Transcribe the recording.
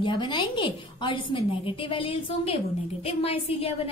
बनाएंगे और जिसमें नेगेटिव एलील्स होंगे वो नेगेटिव माइसीलिया।